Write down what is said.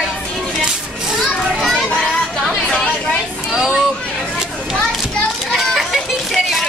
Oh. He can't even.